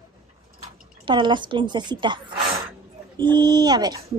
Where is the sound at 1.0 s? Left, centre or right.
Centre.